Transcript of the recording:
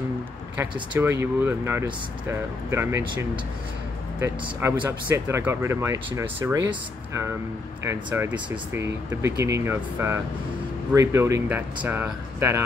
Cactus tour, you will have noticed that I mentioned that I was upset that I got rid of my Echinocereus, and so this is the beginning of rebuilding that